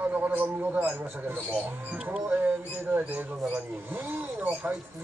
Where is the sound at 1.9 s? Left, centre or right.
Centre.